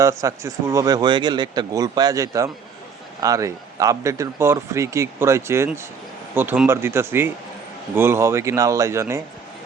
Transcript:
সাকসেসফুলভাবে হয়ে গেলে একটা গোল পাওয়া যেতাম। আরে আপডেটের পর ফ্রি কিক পুরাই চেঞ্জ, প্রথমবার দিতেছি, গোল হবে কি না আল্লাহ জানে।